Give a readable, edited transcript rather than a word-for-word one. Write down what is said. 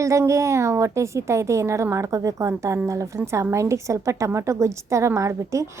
ಹೇಳ್ದಂಗೆ ಹೊಟ್ಟೆ ಹಸಿತಾ ಇದೆ, ಏನಾದ್ರು ಮಾಡ್ಕೋಬೇಕು ಅಂತ ಅಂದ್ನಲ್ಲ ಫ್ರೆಂಡ್ಸ್. ಆ ಮೈಂಡಿಗೆ ಸ್ವಲ್ಪ ಟೊಮೊಟೊ ಗೊಜ್ಜು ಥರ ಮಾಡಿಬಿಟ್ಟು.